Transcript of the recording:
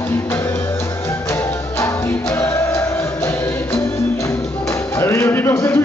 Ah oui, happy birthday to